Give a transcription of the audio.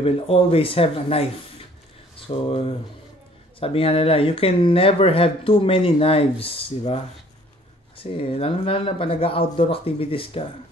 Will always have a knife. So, sabi nga nila, you can never have too many knives, di ba? Kasi lalo-lalo na pag nag-outdoor activities ka.